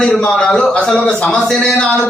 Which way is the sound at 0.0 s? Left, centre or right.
Centre.